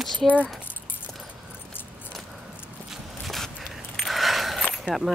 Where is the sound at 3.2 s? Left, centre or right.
Centre.